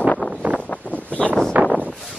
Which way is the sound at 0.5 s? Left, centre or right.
Left.